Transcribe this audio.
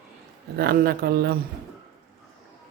রান্না করলাম।